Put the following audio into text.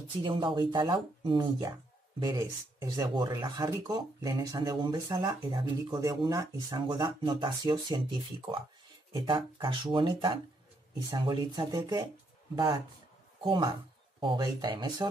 824.000. Berez, ez dugu horrela jarriko, lehen esan dugun bezala, erabiliko deguna izango da notazio zientifikoa. Eta kasu honetan izango litzateke 1,38.